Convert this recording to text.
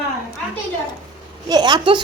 এত।